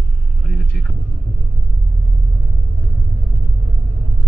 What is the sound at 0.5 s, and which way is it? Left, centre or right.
Vehicle, centre.